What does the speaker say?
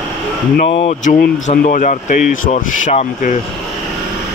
9 जून सन 2023 और शाम के।